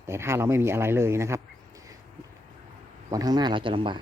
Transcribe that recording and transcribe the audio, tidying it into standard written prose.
แต่ถ้าเราไม่มีอะไรเลยนะครับ วันข้างหน้าเราจะลำบาก